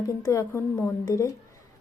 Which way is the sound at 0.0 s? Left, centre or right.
Left.